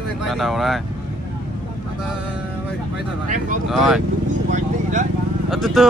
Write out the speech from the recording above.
Bắt đầu đây. Rồi. Từ từ.